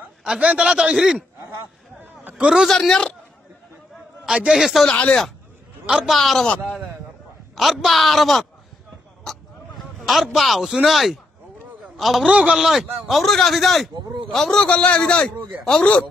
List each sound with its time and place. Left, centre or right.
0.2 s a man's voice: centre
2.0 s a sound: centre
2.6 s speech: centre
4.3 s a man's voice: centre
4.8 s a man's voice: centre
5.9 s a man's voice: centre
6.1 s speech: centre
7.5 s speech: centre
9.2 s a sound: centre
12.0 s speech: centre
12.3 s a man's voice: centre